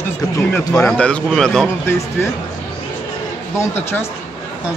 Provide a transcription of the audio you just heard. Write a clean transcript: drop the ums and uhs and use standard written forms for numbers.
Като вариант. Дай да сглобим едно. В действие. Долната част.